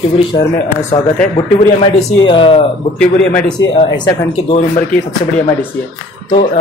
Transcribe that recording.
बुटीबोरी शहर में स्वागत है। बुटीबोरी MIDC ऐसा खंड की 2 नंबर की सबसे बड़ी MIDC है। तो।